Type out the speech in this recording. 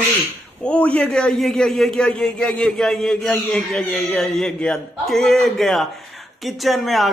ओ ये गया, ये गया, ये गया, ये गया, ये गया, ये गया, ये गया, ये गया, ये गया, ये गया, किचन में आ।